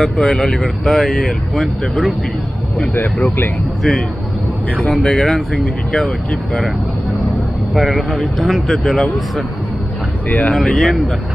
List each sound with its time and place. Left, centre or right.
0.0 s speech: centre
2.9 s speech: left
4.7 s speech: centre
7.7 s speech: centre
10.2 s speech: left
10.5 s speech: centre